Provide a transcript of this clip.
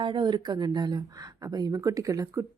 ഒരുക്കം കണ്ടാലോ. അപ്പോൾ ഈമക്കുട്ടിക്കുള്ള.